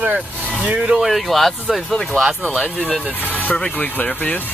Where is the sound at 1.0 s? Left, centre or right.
Centre.